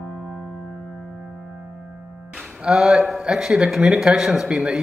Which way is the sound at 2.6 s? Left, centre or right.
Centre.